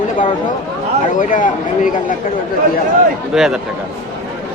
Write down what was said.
1200, আর ওইটা আমেরিকান লাক্ষার ওইটা 2000। 2000 টাকা।